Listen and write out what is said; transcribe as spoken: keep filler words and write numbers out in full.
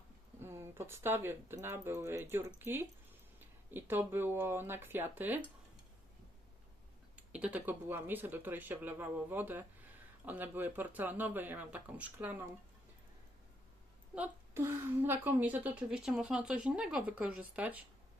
Podstawie dna były dziurki i to było na kwiaty. I do tego była misa, do której się wlewało wodę. One były porcelanowe, ja mam taką szklaną. No, taką misę to oczywiście można coś innego wykorzystać.